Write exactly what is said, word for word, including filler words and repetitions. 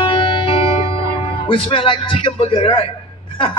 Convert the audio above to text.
We smell like chicken burger, right?